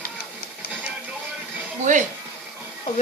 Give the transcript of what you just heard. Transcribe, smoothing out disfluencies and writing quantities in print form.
뭐해?